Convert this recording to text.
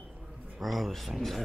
Bro, this thing's